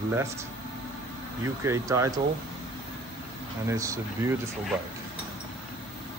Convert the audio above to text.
Left, UK title, and it's a beautiful bike.